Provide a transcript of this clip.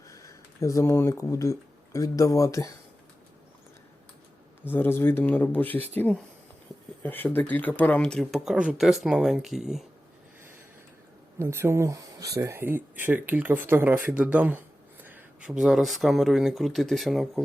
Я замовнику буду віддавати. Зараз вийдемо на робочий стіл. Я ще декілька параметрів покажу, тест маленький, і на цьому все. І ще кілька фотографій додам, щоб зараз з камерою не крутитися навколо.